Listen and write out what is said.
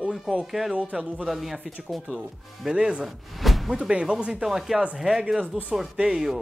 ou em qualquer outra luva da linha Fit Control, beleza? Muito bem, vamos então aqui às regras do sorteio.